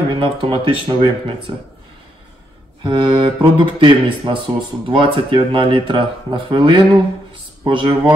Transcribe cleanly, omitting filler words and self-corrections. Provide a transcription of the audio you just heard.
Він автоматично вимкнеться. Продуктивність насосу 21 літра на хвилину. Споживає.